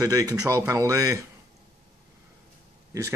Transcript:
LCD control panel there. You're just